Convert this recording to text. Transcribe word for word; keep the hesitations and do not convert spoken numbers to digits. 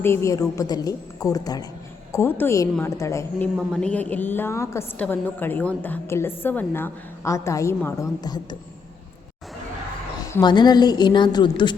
ದೇವಿಯ ರೂಪದಲ್ಲಿ ಕೂರ್ತಾಳೆ. ಕೂತು ಏನು ಮಾಡ್ತಾಳೆ? ನಿಮ್ಮ ಮನೆಯ ಎಲ್ಲ ಕಷ್ಟವನ್ನು ಕಳೆಯುವಂತಹ ಕೆಲಸವನ್ನು ಆ ತಾಯಿ ಮಾಡುವಂತಹದ್ದು. ಮನೆಯಲ್ಲಿ ಏನಾದರೂ ದುಷ್ಟ.